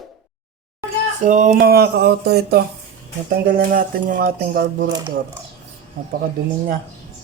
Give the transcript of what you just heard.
So mga ka-auto, ito, natanggal na natin yung ating karburador. Napakadumi niya.